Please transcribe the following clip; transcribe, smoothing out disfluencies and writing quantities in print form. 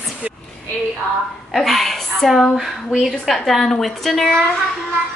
Okay, so we just got done with dinner.